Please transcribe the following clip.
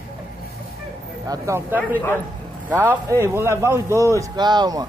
Já estão até brigando. Calma, ei, vou levar os dois, calma.